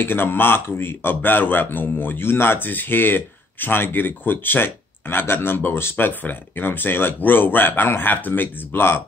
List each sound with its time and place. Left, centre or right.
0.0 s speech: left